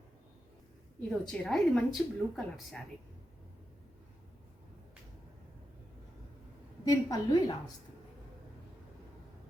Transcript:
ఇది చీర, ఇది మంచి బ్లూ కలర్ శారీ. దీని పళ్ళు ఇలా వస్తుంది.